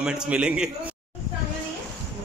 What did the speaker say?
Comments मिलेंगे।